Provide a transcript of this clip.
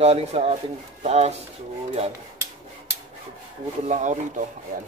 Galing sa ating taas. So yan. Putol lang ako rito. Ayan.